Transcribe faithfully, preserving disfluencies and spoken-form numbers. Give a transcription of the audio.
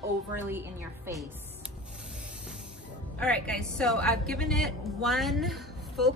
overly in your face. All right, guys, so I've given it one full